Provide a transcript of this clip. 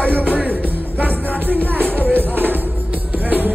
You free? 'Cause nothing lasts forever.